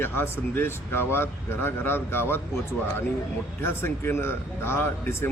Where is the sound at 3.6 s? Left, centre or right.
Left.